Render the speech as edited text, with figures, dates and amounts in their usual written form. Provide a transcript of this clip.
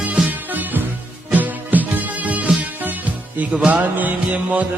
ဤကမ္ဘာမြေပြင်ပေါ်။